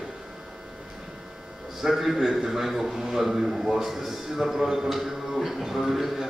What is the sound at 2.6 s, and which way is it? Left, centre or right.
A man's voice, centre.